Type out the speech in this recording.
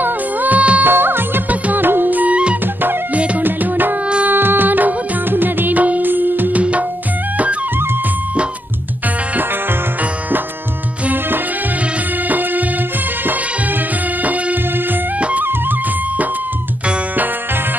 అయ్యప్ప స్వామి, ఏ కొండలోనా నువ్వు దాగున్నవేమి?